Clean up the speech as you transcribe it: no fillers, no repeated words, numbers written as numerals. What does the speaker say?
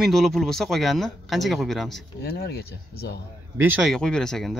Ming dollar pul bo'lsa, qolganini qanchaga qo'yib beramiz? Yanvargacha uzog'i. 5 oyga qo'yib berasiz ekanda.